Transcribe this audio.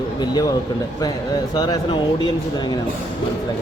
വലിയ വർക്കുണ്ട്. Sir, as an audience ഇതിനെങ്ങനെയാണ് മനസ്സിലാക്കി?